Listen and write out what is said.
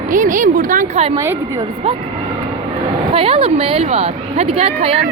İn in, buradan kaymaya gidiyoruz bak. Kayalım mı Elvan? Hadi gel kayalım.